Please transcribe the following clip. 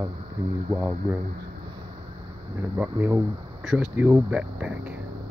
In these wild groves. And I brought me old trusty old backpack.